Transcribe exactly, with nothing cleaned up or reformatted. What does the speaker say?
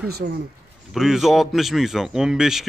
Ming so'm mana. Bir yuz oltmish ming so'm, o'n besh.